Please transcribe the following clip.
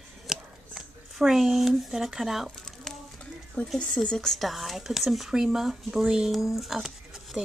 Frame that I cut out with a Sizzix die. Put some Prima bling up.